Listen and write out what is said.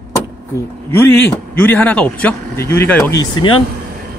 그 유리 하나가 없죠. 이제 유리가 여기 있으면.